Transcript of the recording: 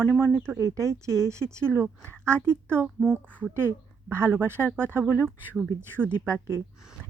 মনে মনে তো এটাই চেয়ে এসেছিল আদিত্য মুখ ফুটে ভালোবাসার কথা বলুক সুদীপাকে।